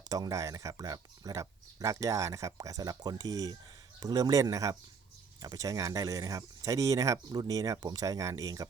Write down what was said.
ต้องได้นะครับระดับรากหญ้านะครับสำหรับคนที่เพิ่งเริ่มเล่นนะครับ เอาไปใช้งานได้เลยนะครับ ใช้ดีนะครับ รุ่นนี้นะครับผมใช้งานเองกับ